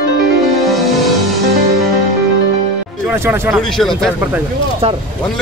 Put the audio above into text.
Judicial authority. Sir.